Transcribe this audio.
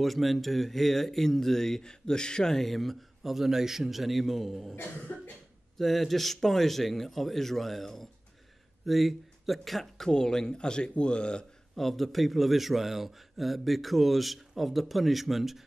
Men to hear in thee the shame of the nations any more. Their despising of Israel, the catcalling, as it were, of the people of Israel because of the punishment.